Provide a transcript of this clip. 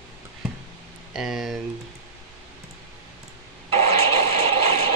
And.